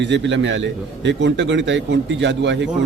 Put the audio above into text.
बीजेपीला मिळाले. हे कोणतं गणित आहे, कोणती जादू आहे?